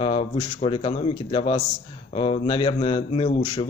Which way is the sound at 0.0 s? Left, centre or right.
Left.